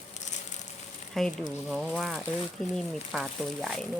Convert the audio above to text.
ให้ดูเนาะว่าเออที่นี่มีปลาตัวใหญ่เนอะ